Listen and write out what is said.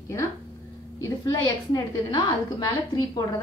ஏன்னா இது ஃபுல்லாக எக்ஸ்னு எடுத்துட்டுனா அதுக்கு மேலே 3 போடுறதா.